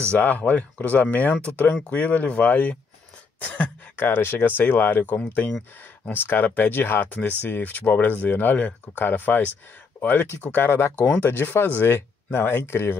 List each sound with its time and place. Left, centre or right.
0.1 s speech: left
3.3 s a sound: left
3.9 s speech: left